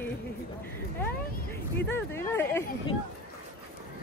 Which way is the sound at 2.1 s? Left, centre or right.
Centre.